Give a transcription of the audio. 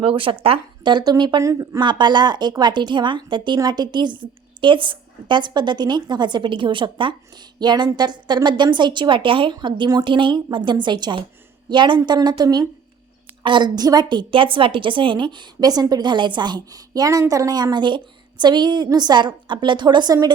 बघू शकता. तर तुम्ही पण मापाला एक वाटी ठेवा, तर 3 वाटी त्याच पद्धतीने गव्हाचं पीठ घेऊ शकता. यानंतर तर मध्यम साईजची वाटी आहे, अगदी मोठी नाही, मध्यम साईजची आहे. यानंतर ना तुम्ही अर्धी वाटी त्याच वाटीच्या सहाय्याने बेसन पीठ घालायचं आहे. यानंतर ना यामध्ये चवीनुसार आपलं थोडंसं मीठ.